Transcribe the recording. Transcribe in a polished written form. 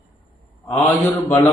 ஆயுர் பலம்.